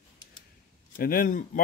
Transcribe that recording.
And then